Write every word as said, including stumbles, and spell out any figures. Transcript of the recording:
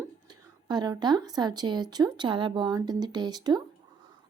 Parotta serve చేయొచ్చు. చాలా బాగుంటుంది టేస్టు.